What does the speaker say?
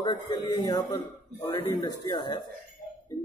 Product के लिए यहाँ पर ऑलरेडी इंडस्ट्रियाँ हैं।